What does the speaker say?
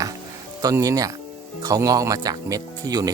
ต้นนี้เนี่ยเขางอกมาจากเม็ดที่อยู่ใน